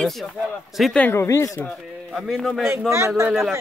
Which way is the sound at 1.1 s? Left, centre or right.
Left.